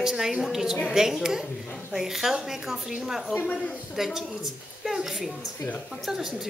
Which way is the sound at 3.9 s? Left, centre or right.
Centre.